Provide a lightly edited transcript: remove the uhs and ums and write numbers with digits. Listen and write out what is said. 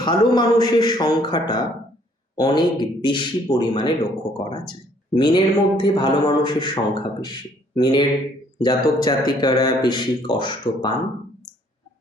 ভালো মানুষের সংখ্যাটা অনেক বেশি পরিমাণে লক্ষ্য করা যায়। মিনের মধ্যে ভালো মানুষের সংখ্যা বেশি। মিনের জাতক জাতিকারা বেশি কষ্ট পান।